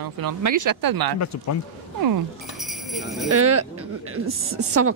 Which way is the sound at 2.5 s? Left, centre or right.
Centre.